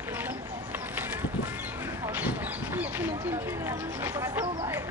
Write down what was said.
也不能进去了。